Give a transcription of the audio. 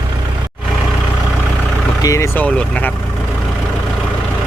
เมื่อกี้นี่โซ่หลุดนะครับ